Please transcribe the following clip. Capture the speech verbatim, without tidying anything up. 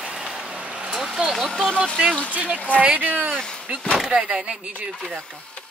音、音乗ってうちに帰るルピーぐらいだよね、にじゅうルピーだと。